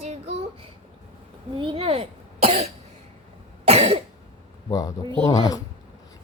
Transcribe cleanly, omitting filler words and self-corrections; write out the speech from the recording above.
그리고 위는 뭐야, 너 코로나? 위는.